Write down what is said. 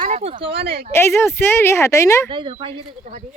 এই যে হচ্ছে রেহা, তাই না?